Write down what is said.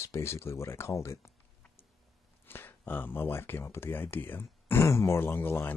Basically what I called it. My wife came up with the idea, more along the line.